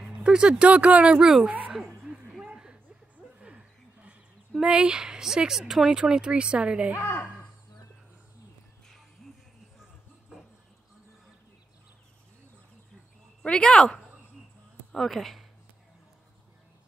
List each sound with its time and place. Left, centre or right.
0.2 s speech: centre
1.2 s a woman's voice: centre
2.4 s a sound: centre
3.3 s speech: right
13.4 s a woman's voice: centre